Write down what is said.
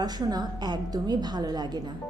পড়াশোনা একদমই ভালো লাগে না।